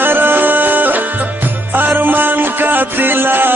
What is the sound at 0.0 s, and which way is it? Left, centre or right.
Music, right.